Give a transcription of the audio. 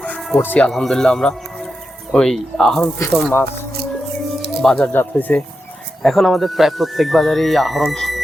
করছি আলহামদুলিল্লাহ। আমরা ওই আহরণকৃত মাছ বাজারজাত হয়েছে। এখন আমাদের প্রায় প্রত্যেক বাজারেই আহরণ।